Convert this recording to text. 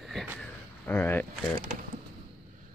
Alright, here.